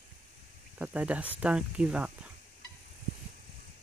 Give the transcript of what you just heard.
But they just don't give up.